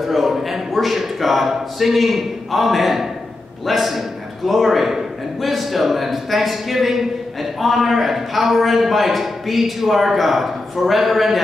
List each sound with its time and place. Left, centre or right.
0.1 s a man's voice: centre